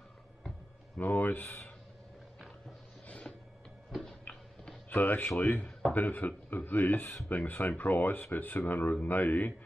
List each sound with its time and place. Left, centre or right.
0.9 s speech: left
3.1 s a sound: left
3.9 s tick-tock: centre
4.8 s speech: left